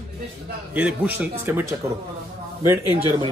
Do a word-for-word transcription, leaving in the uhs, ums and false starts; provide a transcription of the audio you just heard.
ये बुश, इसका made check करो, मेड इन जर्मनी।